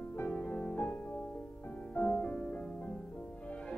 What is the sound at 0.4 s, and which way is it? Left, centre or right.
Music, left.